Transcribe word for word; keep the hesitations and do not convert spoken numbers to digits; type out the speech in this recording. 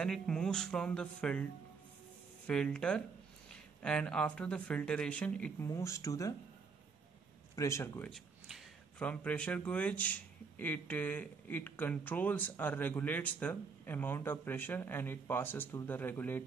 Then it moves from the fil- filter, and after the filtration it moves to the pressure gauge. From pressure gauge it uh, it controls or regulates the amount of pressure, and it passes through the regulator.